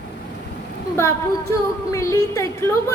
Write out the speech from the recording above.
বাপু চোখ মেলি দেখলো।